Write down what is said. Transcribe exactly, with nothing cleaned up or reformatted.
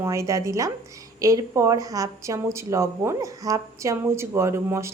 ময়দা দিলাম। এরপর হাফ চামচ লবণ, হাফ চামচ গরম মশলা।